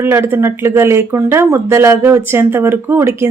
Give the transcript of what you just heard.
ఆడుతున్నట్లుగా లేకుండా ముద్దలాగా వచ్చేంత వరకు.